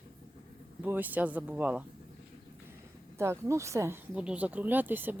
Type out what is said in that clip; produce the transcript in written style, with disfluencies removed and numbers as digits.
Бо весь час забувала. Так, ну все, буду закруглятися.